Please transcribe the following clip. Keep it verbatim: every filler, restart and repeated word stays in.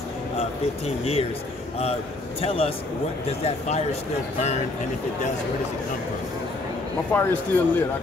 Uh, fifteen years. Uh, tell us, what does that fire still burn, and if it does, where does it come from? My fire is still lit. I